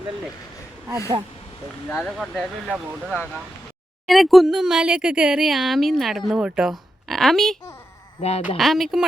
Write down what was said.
അതാ. ഇങ്ങനെ കുന്നും മലയൊക്കെ കയറി ആമി നടന്നു കേട്ടോ. ആമി, ആമിക്ക്.